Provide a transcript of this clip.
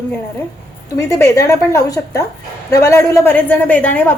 घेणार आहे. तुम्ही इथे बेदाणा पण लावू शकता. रवा लाडूला बरेच जण बेदाणे.